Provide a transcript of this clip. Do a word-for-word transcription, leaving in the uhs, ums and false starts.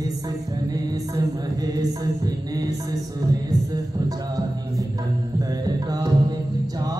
गणेश महेश दिनेश सुरेश हो जाहि निरंतर गावे।